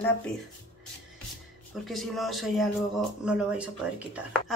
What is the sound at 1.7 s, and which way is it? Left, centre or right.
Speech, centre.